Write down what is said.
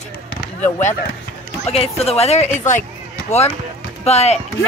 The weather. Okay, so the weather is like warm, but